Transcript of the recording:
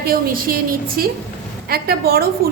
কেউ মিশিয়ে নিচ্ছি। একটা বড় ফুল।